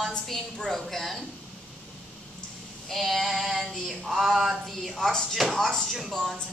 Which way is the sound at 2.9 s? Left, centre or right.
Centre.